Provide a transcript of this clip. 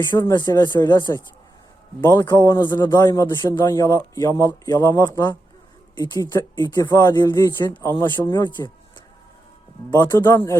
Meşhur mesele söylersek, bal kavanozunu daima dışından yalamakla iktifa edildiği için anlaşılmıyor ki, batıdan.